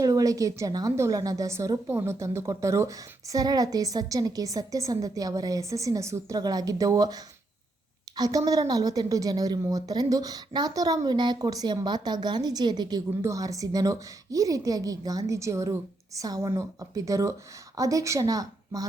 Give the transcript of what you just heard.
ಚಳುವಳಿಗೆ ಜನಾಂದೋಲನದ ಸ್ವರೂಪವನ್ನು ತಂದುಕೊಟ್ಟರು. ಸರಳತೆ, ಸಜ್ಜನಿಕೆ, ಸತ್ಯಸಂಧತೆ ಅವರ ಯಶಸ್ಸಿನ ಸೂತ್ರಗಳಾಗಿದ್ದವು. 1948 ಜನವರಿ 30ರಂದು ನಾಥೂರಾಮ್ ವಿನಾಯಕ್ ಗೋಡ್ಸೆ ಎಂಬಾತ ಗಾಂಧೀಜಿ ಎದೆಗೆ ಗುಂಡು ಹಾರಿಸಿದ್ದನು. ಈ ರೀತಿಯಾಗಿ ಗಾಂಧೀಜಿಯವರು ಸಾವನ್ನು ಅಪ್ಪಿದರು. ಅದೇ ಕ್ಷಣ.